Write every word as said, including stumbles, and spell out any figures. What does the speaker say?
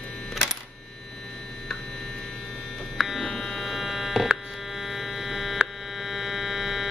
(no speech)